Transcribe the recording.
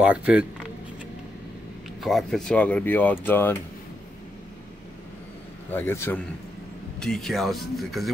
Cockpit's all gonna be all done. I got some decals because they